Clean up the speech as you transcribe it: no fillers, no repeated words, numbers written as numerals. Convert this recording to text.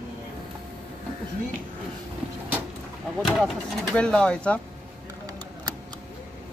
ही अगोदर असं seat belt लावायचा.